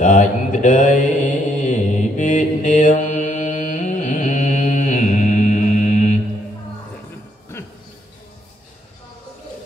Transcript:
ដាច់ក្តីវិនាង។